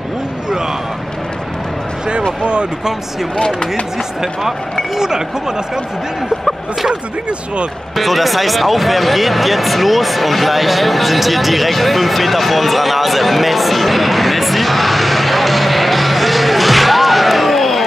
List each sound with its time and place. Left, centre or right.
3.3 s speech: centre
4.2 s speech: centre
4.9 s speech: centre
7.9 s speech: centre